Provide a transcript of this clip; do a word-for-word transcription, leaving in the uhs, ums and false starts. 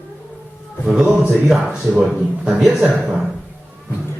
Вавилон — це Ірак сьогодні. Там є церква?